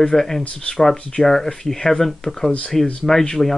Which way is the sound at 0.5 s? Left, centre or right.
Left.